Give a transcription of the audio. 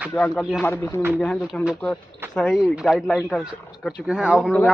Uncle जी हमारे बीच में मिल गए हैं, जो कि हम लोग को सही गाइडलाइन कर चुके हैं। अब हम लोग।